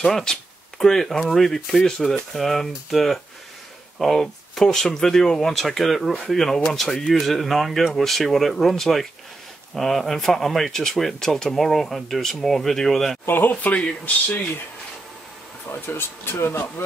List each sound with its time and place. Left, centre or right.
0.0 s speech: centre
13.3 s speech: left
15.7 s speech: left